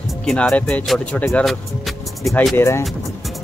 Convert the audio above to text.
किनारे पे छोटे छोटे घर दिखाई दे रहे हैं।